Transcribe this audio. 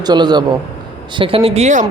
চলে যাব। সেখানে গিয়ে আমরা।